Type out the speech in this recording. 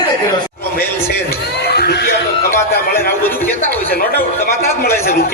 કર્યો. મેલ છે, રૂપિયા તો કમાતા મળે ને આવું બધું કહેતા હોય છે. નો ડાઉટ, કમાતા જ મળે છે રૂપિયા.